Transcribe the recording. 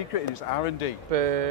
Secret in its R&D.